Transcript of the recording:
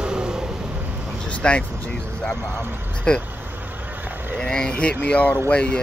I'm just thankful, Jesus. It ain't hit me all the way yet.